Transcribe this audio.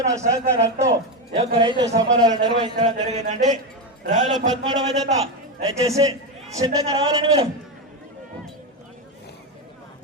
సహకారంతో ఈ యొక్క రైతు సంబరాలు నిర్వహించడం జరిగిందండి. రాయల 13వ జత దయచేసి సిద్ధంగా రావాలండి మీరు.